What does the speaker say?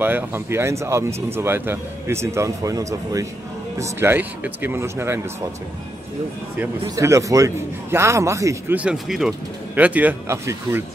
Auch am P1 abends und so weiter. Wir sind da und freuen uns auf euch. Bis gleich. Jetzt gehen wir noch schnell rein in das Fahrzeug. Jo. Servus. Viel Erfolg. Ja, mache ich. Grüße an Frido. Hört ihr? Ach, wie cool.